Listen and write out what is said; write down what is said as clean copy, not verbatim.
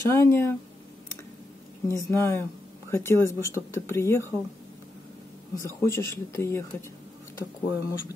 Мишаня, не знаю, хотелось бы, чтобы ты приехал. Захочешь ли ты ехать в такое? Может быть,